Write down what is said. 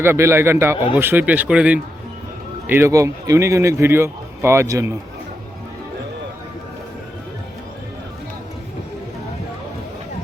Bell আইকনটা অবশ্যই press করে দিন এইরকম unique unique video পাওয়ার জন্য।